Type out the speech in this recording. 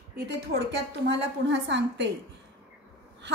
इथे थोडक्यात तुम्हाला पुन्हा सांगते.